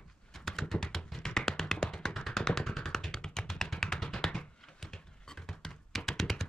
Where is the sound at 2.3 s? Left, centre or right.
Centre.